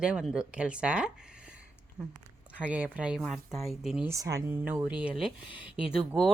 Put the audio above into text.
ಒಂದು ಕೆಲಸ. ಹಾಗೆ ಫ್ರೈ ಮಾಡ್ತಾ ಇದ್ದೀನಿ ಸಣ್ಣ ಉರಿಯಲ್ಲಿ. ಇದು.